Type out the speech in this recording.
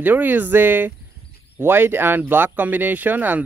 There is a white and black combination, and